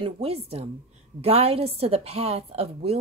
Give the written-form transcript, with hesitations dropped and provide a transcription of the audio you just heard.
And wisdom guide us to the path of